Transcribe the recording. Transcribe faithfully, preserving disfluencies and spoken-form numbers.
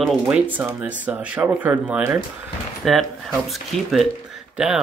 Little weights on this uh, shower curtain liner that helps keep it down.